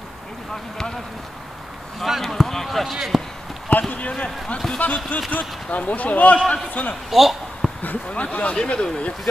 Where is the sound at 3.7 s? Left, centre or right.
Left.